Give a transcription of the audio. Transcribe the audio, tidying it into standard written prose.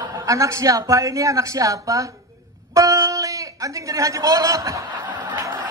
Anak siapa ini? Anak siapa? Beli anjing jadi Haji Bolot.